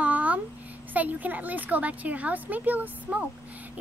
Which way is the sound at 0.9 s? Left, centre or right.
Right.